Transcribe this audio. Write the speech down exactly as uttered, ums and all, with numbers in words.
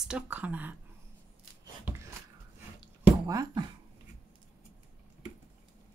Stuck on it. Oh wow.